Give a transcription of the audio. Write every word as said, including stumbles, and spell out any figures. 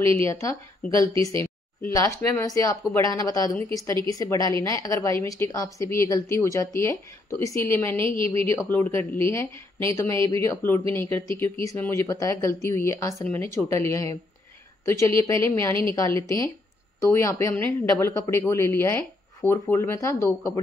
ले लिया था गलती से। लास्ट में मैं उसे आपको बढ़ाना बता दूंगी किस तरीके से बढ़ा लेना है। अगर बाई मिस्टेक आपसे भी ये गलती हो जाती है तो इसीलिए मैंने ये वीडियो अपलोड कर ली है, नहीं तो मैं ये वीडियो अपलोड भी नहीं करती क्योंकि इसमें मुझे पता है गलती हुई है, आसन मैंने छोटा लिया है। तो चलिए पहले म्यानी निकाल लेते हैं। तो यहाँ पे हमने डबल कपड़े को ले लिया है, फोर फोल्ड में था, दो कपड़े।